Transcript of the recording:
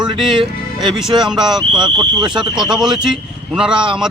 Already এ বিষয়ে আমরা কর্তৃপক্ষের সাথে কথা বলেছি, ওনারা আমাদের।